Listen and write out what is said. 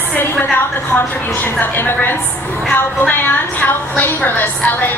City without the contributions of immigrants. How bland, how flavorless LA.